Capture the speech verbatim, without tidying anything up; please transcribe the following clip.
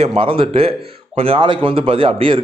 மறந்துட்டு கொஞ்ச நாளைக்கு வந்து பார்த்தீங்கன்னா அப்படியே.